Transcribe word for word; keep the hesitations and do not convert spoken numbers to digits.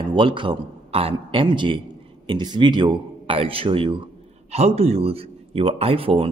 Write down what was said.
And welcome. I'm M J. In this video, I will show you how to use your iPhone.